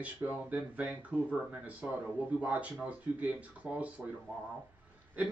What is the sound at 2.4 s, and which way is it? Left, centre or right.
Speech, centre.